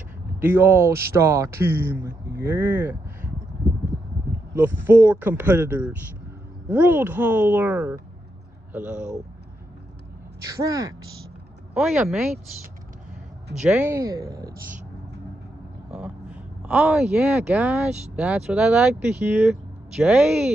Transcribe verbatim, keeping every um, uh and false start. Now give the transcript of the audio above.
The All-Star Team. Yeah. The four competitors. Road Hauler. Hello. Tracks. Oh yeah, mates. Jazz. Uh, oh yeah, guys. That's what I like to hear. Jazz.